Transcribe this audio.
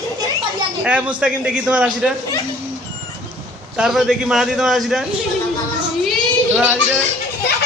হ্যাঁ মুস্তাকিম, দেখি তোমার হাসিটা। তারপরে দেখি মাহাদি, তোমার হাসিটা, তোমার হাসিটা।